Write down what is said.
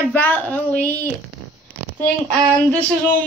Valley thing, and this is all.